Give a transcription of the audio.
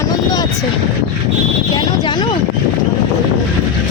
আনন্দ আছে, কেন জানো?